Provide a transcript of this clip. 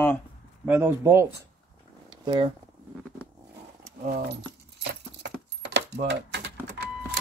By those bolts there. But.